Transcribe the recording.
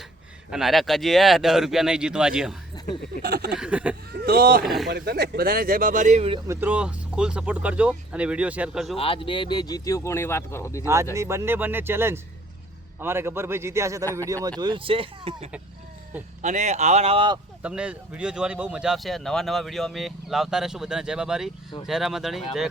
અને અરે કજી હે 10 રૂપિયા નહીં જીતવા જેમ. તો બધાને જય બાબારી. મિત્રો, ફૂલ સપોર્ટ કરજો અને વિડીયો શેર કરજો. આજ બે બે જીત્યું કોણ એ વાત કરો, બીજી વાત. આજની બંને બંને ચેલેન્જ અમારા ગબ્બરભાઈ જીત્યા છે, તમે વિડીયોમાં જોયું જ છે. અને આવા નવા તમને વિડીયો જોવાની બહુ મજા આવશે. નવા નવા વિડીયો અમે લાવતા રહીશું. બધાને જય બાબારી, જય રામાધણી, જય.